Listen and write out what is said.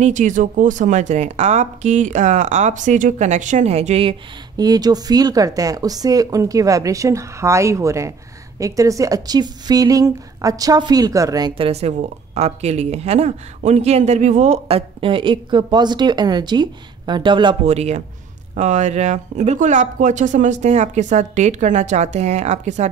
चीज़ों को समझ रहे हैं। आपसे जो कनेक्शन है, जो ये जो फील करते हैं, उससे उनके वाइब्रेशन हाई हो रहे हैं, एक तरह से अच्छी फीलिंग, अच्छा फील कर रहे हैं एक तरह से वो आपके लिए, है ना। उनके अंदर भी वो एक positive energy develop हो रही है और बिल्कुल आपको अच्छा समझते हैं, आपके साथ डेट करना चाहते हैं, आपके साथ।